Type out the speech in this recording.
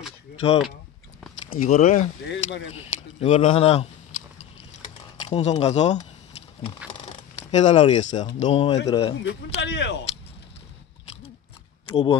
저 이거를 하나 홍성 가서 해달라 그러겠어요. 너무 마음에 들어요. 몇 분짜리예요? 5분.